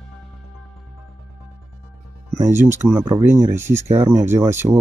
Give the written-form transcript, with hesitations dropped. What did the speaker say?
На Изюмском направлении российская армия взяла село